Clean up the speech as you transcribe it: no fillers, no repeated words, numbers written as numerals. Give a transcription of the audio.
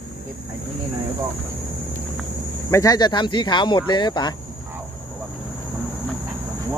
เก็บไอ้นี่หน่อยก็ ไม่ใช่จะทำสีขาวหมดเลยนะป๋า ขาวเพราะว่ามันตัดหัว